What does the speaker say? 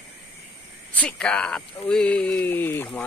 Sikat. Wih,